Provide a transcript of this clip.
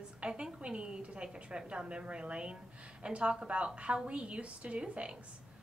I think we need to take a trip down memory lane and talk about how we used to do things.